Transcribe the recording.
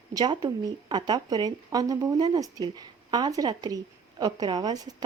ज्या तुम्ही आतापर्यंत अनुभवल्या नसतील. आज रात्री 11 वाजता.